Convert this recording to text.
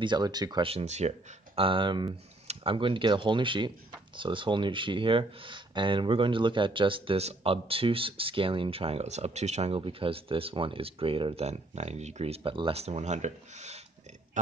These other two questions here. I'm going to get a whole new sheet. So this whole new sheet here, and we're going to look at just this obtuse scalene triangle. It's obtuse triangle because this one is greater than 90 degrees, but less than 100.